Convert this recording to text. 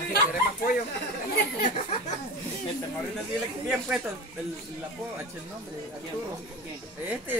¿Querés más pollo? Este morrito tiene bien puesto el apodo, el nombre, Arturo. Este.